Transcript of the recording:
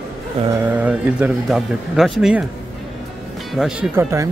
इधर भी आप देखें, रश नहीं है, रश का टाइम।